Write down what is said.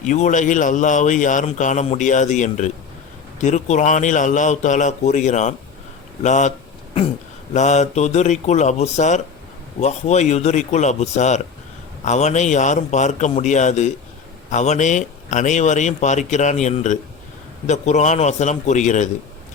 இவ்வுலகில் அல்லாஹ்வை யாரும் காண முடியாது என்று திருக்குர்ஆனில் அல்லாஹ் தாலா கூறுகிறான். லா லா துதுரிக்குல் அபுசார் வஹ்வ யுதுரிக்குல் அபுசார். அவனை யாரும் பார்க்க முடியாது, அவனே அனைவரையும் பார்க்கிறான் என்று இந்த குர்ஆன் வசனம் கூறுகிறது.